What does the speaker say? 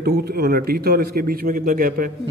Tooth मतलब teeth और इसके बीच में कितना गैप है?